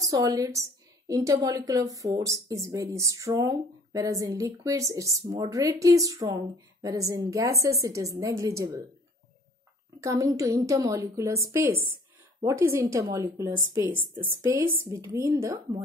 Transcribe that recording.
Solids, intermolecular force is very strong, whereas in liquids it's moderately strong, whereas in gases it is negligible. Coming to intermolecular space. What is intermolecular space? The space between the